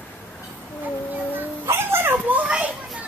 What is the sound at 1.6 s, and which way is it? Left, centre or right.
Dog, right.